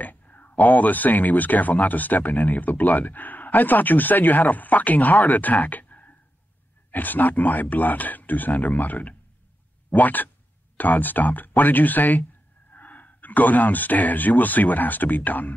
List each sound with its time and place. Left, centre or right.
0.0 s speech: left